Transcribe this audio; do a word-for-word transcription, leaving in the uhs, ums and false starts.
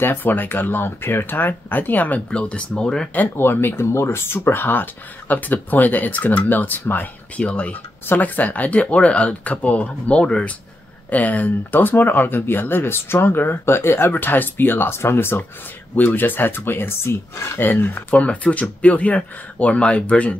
that for like a long period of time, I think I might blow this motor and or make the motor super hot up to the point that it's gonna melt my P L A. So like I said, I did order a couple motors, and those motors are gonna be a little bit stronger, but it advertised to be a lot stronger, so we will just have to wait and see. And for my future build here, or my version